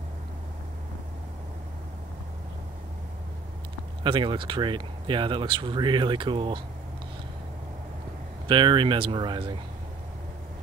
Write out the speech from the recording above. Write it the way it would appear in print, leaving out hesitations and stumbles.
I think it looks great. Yeah, that looks really cool. Very mesmerizing.